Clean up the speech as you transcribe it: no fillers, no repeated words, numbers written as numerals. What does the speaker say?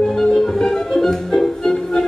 (no speech)